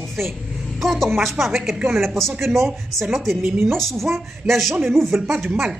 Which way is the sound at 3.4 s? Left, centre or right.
Right.